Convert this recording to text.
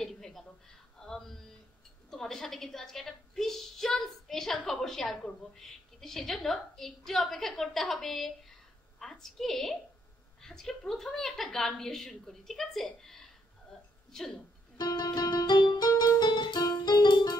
দেরি হয়ে গেল। তোমাদের সাথে কিন্তু আজকে একটা ভীষণ স্পেশাল খবর শেয়ার করব, কিন্তু সেজন্য একটু অপেক্ষা করতে হবে। আজকে আজকে প্রথমেই একটা গান দিয়ে শুরু করি, ঠিক আছে? শোনো।